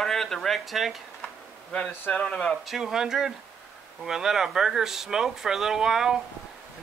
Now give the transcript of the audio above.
Out here at the RecTec, we've got it set on about 200. We're gonna let our burgers smoke for a little while, and